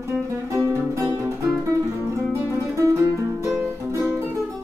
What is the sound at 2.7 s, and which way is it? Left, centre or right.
Music, right.